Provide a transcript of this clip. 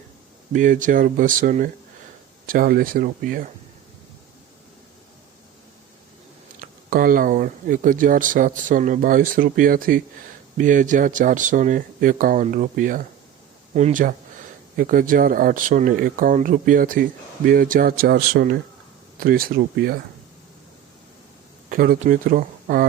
2240 રૂપિયા. કાલાવડ 1722 રૂપિયાથી 2451 રૂપિયા. ઊંઝા 1851 રૂપિયાથી 2430 રૂપિયા. ખેડૂત મિત્રો, આ.